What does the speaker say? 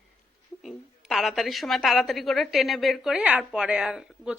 তাড়াতাড়ির সময় তাড়াতাড়ি করে টেনে বের করি, আর পরে আর।